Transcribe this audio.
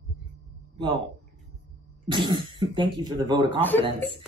Well, thank you for the vote of confidence.